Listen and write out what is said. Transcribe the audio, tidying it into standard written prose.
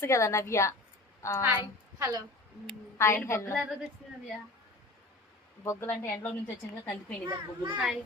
కదా నవ్య. Hi, hello. Hi, hello. బొగ్గులు అంటే ఎండలో నుంచి వచ్చిందిగా, కందిపోయింది దాని బొగ్గులు. హాయ్.